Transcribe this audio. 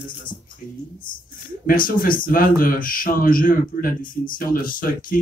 Laisse la surprise. Merci au festival de changer un peu la définition de ce qu'est.